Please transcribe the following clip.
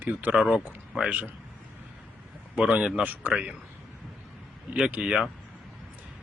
Півтора року майже боронять нашу країну. Як і я.